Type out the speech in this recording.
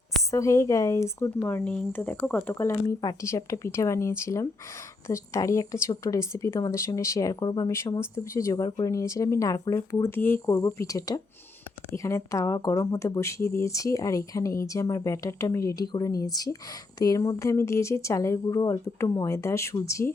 So hey guys, good morning. তো দেখো, গতকাল আমি পাটিসাপটা পিঠে বানিয়েছিলাম, তো তারই একটা ছোট্ট রেসিপি তোমাদের সঙ্গে শেয়ার করব। আমি সমস্ত কিছু জোগাড় করে নিয়েছিলাম। আমি নারকলের পুর দিয়েই করব পিঠেটা। এখানে তাওয়া গরম হতে বসিয়ে দিয়েছি, আর এখানে এই যে আমার ব্যাটারটা আমি রেডি করে নিয়েছি। তো এর মধ্যে আমি দিয়েছি চালের গুঁড়ো, অল্প একটু ময়দা, সুজি।